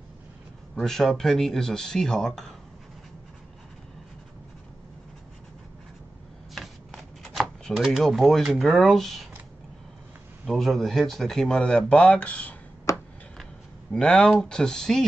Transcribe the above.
Rashaad Penny is a Seahawk. So there you go, boys and girls. Those are the hits that came out of that box. Now to see.